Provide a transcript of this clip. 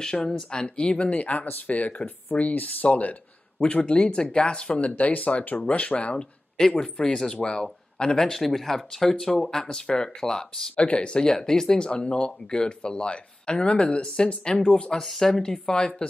Oceans and even the atmosphere could freeze solid, which would lead to gas from the dayside to rush round, it would freeze as well, and eventually we'd have total atmospheric collapse. Okay, so yeah, these things are not good for life. And remember that since M dwarfs are 75%